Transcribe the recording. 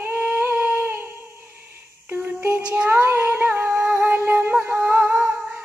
टूट जाए ना लम्हा।